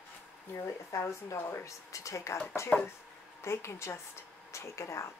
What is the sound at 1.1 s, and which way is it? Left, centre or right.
Speech, left.